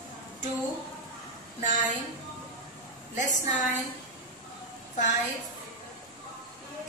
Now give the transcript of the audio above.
2, 9, less 9, 5.